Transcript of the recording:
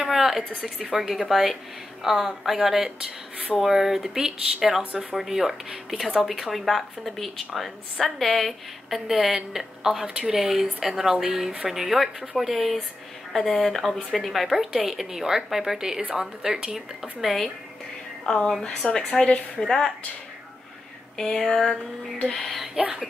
Camera. It's a 64 gigabyte. I got it for the beach and also for New York because I'll be coming back from the beach on Sunday, and then I'll have 2 days, and then I'll leave for New York for 4 days, and then I'll be spending my birthday in New York. My birthday is on the 13th of May. So I'm excited for that. And yeah.